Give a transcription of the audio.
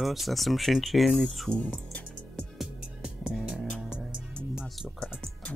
Sasimshintsheni to mass local.